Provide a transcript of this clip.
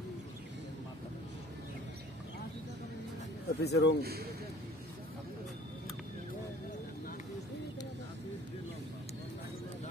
পিছে রং।